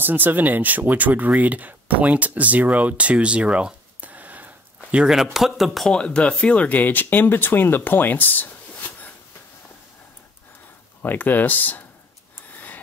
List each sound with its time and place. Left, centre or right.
0.0 s speech: right
5.0 s speech: centre; by 9.1 s left
11.0 s speech: left